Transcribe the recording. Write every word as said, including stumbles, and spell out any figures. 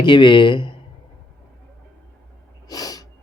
Gibi.